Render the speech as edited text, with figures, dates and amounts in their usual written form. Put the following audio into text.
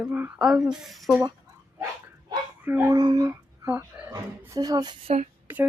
Soba.